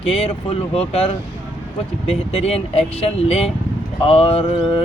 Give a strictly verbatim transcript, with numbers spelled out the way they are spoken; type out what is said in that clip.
Careful होकर कुछ बेहतरीन एक्शन लें और।